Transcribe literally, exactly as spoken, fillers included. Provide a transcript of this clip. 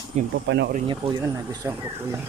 Yun po, panoorin niyo po yun. Nagustuhan ko po yun.